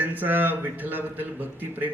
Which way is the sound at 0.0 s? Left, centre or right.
Right.